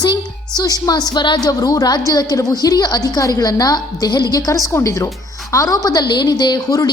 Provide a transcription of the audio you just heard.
ಸಿಂಗ್, ಸುಷ್ಮಾ ಸ್ವರಾಜ್ ಅವರು ರಾಜ್ಯದ ಕೆಲವು ಹಿರಿಯ ಅಧಿಕಾರಿಗಳನ್ನ ದೆಹಲಿಗೆ ಕರೆಸಿಕೊಂಡಿದ್ರು. ಆರೋಪದಲ್ಲೇನಿದೆ, ಹುರುಳಿ.